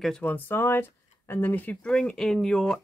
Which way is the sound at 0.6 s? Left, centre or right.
Left.